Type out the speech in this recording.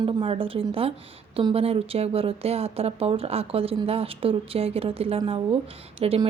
ಮಾಡೋದ್ರಿಂದ ತುಂಬಾ ರುಚಿಯಾಗಿ ಬರುತ್ತೆ. ಆ ಥರ ಪೌಡ್ರ್ ಹಾಕೋದ್ರಿಂದ ಅಷ್ಟು ರುಚಿಯಾಗಿರೋದಿಲ್ಲ. ನಾವು ರೆಡಿಮೇಡ್.